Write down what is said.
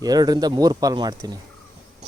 2ರಿಂದ 3 ಪಾಲು ಮಾಡ್ತೀನಿ.